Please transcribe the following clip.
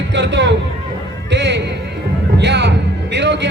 करतो ते या निरोगी.